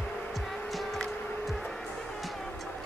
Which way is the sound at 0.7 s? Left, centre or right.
Centre.